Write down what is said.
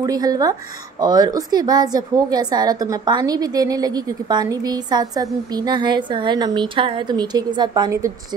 पूड़ी हलवा। और उसके बाद जब हो गया सारा तो मैं पानी भी देने लगी, क्योंकि पानी भी साथ साथ में पीना है ना, मीठा है तो मीठे के साथ पानी तो।